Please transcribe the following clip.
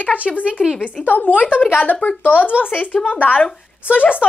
Aplicativos incríveis. Então, muito obrigada por todos vocês que mandaram sugestões.